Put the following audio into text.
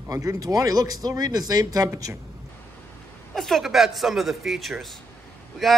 120. Look, still reading the same temperature. Let's talk about some of the features. We got